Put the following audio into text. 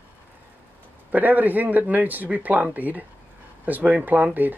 But everything that needs to be planted has been planted.